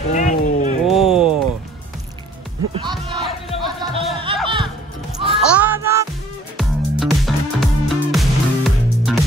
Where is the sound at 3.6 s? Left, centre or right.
Centre.